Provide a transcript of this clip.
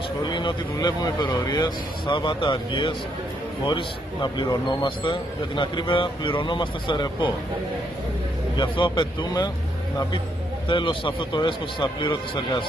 Σχολή είναι ότι δουλεύουμε υπερωρίες, Σάββατα, αργίες, χωρίς να πληρωνόμαστε, για την ακρίβεια πληρωνόμαστε σε ρεπό. Γι' αυτό απαιτούμε να μπει τέλος σε αυτό το έσχος της απλήρωτης εργασίας.